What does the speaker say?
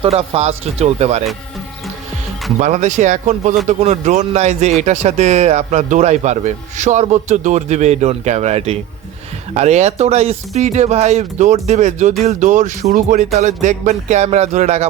এতটা ফাস্ট চলতে পারে। বাংলাদেশে এখন পর্যন্ত কোনো ড্রোন নাই যে এটার সাথে আপনার দৌড়াই পারবে। সর্বোচ্চ দৌড় দিবে এই ড্রোন ক্যামেরাটি। আর এতটা স্পিডে ভাই দৌড় দিবে, যদি দৌড় শুরু করি তাহলে দেখবেন ক্যামেরা ধরে রাখা।